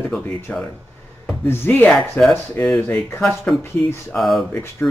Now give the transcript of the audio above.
To each other. The Z-axis is a custom piece of extruded.